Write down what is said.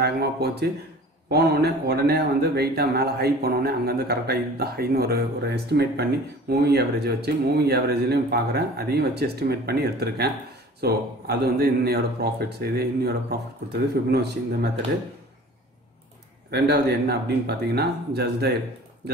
வேகமாக போச்சு. போனோடனே உடனே வந்து வெயிட்டாக மேலே ஹை போனோடனே அங்கேருந்து கரெக்டாக இதுதான் ஹைன்னு ஒரு எஸ்டிமேட் பண்ணி மூவிங் ஆவரேஜ் வச்சு மூவிங் ஆவரேஜ்லேயும் பார்க்குறேன், அதையும் வச்சு எஸ்டிமேட் பண்ணி எடுத்திருக்கேன். ஸோ அது வந்து இன்னையோட ப்ராஃபிட்ஸ். இது இன்னையோட ப்ராஃபிட் கொடுத்தது ஃபிபோனாச்சி இந்த மெத்தடு. ரெண்டாவது என்ன அப்படின்னு பார்த்தீங்கன்னா ஜஸ்ட் டயல்.